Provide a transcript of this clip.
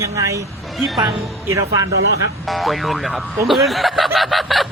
ยังไงพี่ปังอิรฟานดอเลาะครับ ตัวมึนนะครับ ผมมือ